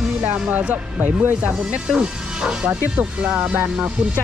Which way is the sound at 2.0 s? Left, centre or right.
Right.